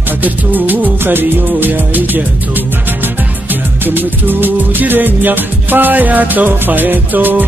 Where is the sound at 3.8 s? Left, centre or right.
Right.